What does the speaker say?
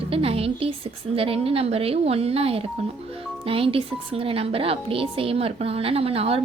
96. இந்த ரெண்டு நம்பரையும் ஒன்றா இறக்கணும். 96ங்கிற நம்பரை அப்படியே சேமாக இருக்கணும். ஆனால் நம்ம